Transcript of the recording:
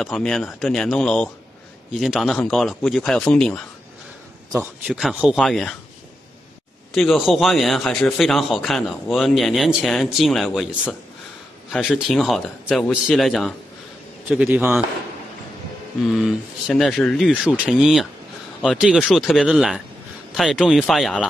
在旁边呢，这两栋楼已经长得很高了，估计快要封顶了。走，去看后花园。这个后花园还是非常好看的，我2年前进来过一次，还是挺好的。在无锡来讲，这个地方，现在是绿树成荫啊。哦，这个树特别的懒，它也终于发芽了。